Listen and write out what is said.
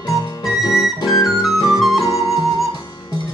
(no speech)